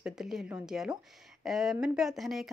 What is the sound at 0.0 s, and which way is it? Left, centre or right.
Speech, centre.